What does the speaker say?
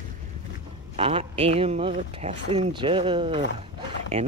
I am a passenger, and